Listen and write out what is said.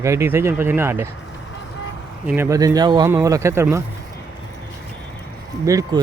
ગાડી થઈ જાય ને પછી ના આડે. એને બધાને જાવું આમાં ઓલા ખેતરમાં. બેડકું.